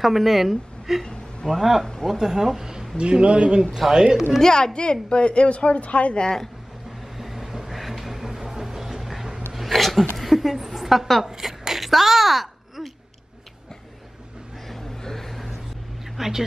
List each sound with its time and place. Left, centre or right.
0.0 s a woman's voice: centre
2.0 s speech: centre
3.0 s speech: right
3.7 s speech: centre
4.0 s speech: centre
4.4 s speech: centre; by 6.2 s left
6.2 s a woman's voice: centre
7.2 s music: centre
9.5 s speech: centre
10.1 s a sound: centre
11.2 s a sound: centre
14.7 s a sound: centre
16.2 s speech: centre